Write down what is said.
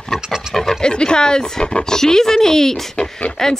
It's because she's in heat and